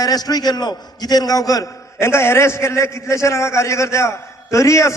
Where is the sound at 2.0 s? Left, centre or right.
Left.